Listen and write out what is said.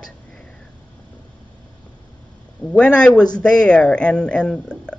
When I was there, and